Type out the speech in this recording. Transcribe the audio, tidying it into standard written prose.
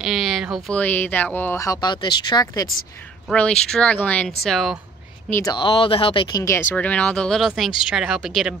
And hopefully that will help out this truck that's really struggling. So needs all the help it can get. So we're doing all the little things to try to help it get a